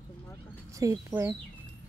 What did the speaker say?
Sí, pues.